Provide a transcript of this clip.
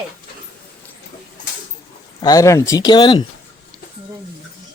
આ રણજી કહેવાય ને.